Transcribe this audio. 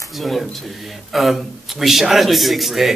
A little over 2, yeah. We shot it in 6 days.